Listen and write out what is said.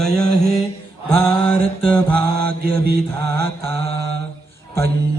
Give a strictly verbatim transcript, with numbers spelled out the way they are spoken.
जय हे भारत भाग्य विधाता.